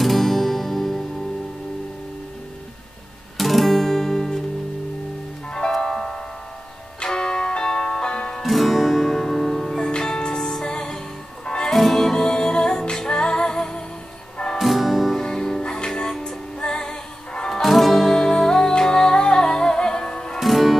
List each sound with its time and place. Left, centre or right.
0.0 s music: centre
3.3 s guitar: centre
5.7 s music: centre
8.4 s music: centre
9.8 s music: centre
11.7 s music: centre
14.6 s music: centre
15.2 s music: centre
17.6 s music: centre; by 20.3 s left
20.3 s music: centre